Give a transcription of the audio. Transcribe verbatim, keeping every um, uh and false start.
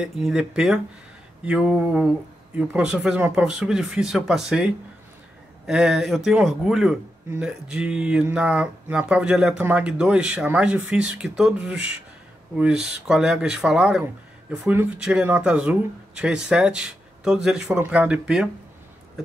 Em I D P e o, e o professor fez uma prova super difícil, eu passei. É, eu tenho orgulho, né, de, na, na prova de Eletromag dois, a mais difícil que todos os, os colegas falaram, eu fui no que tirei nota azul, tirei sete, todos eles foram para A D P. Eu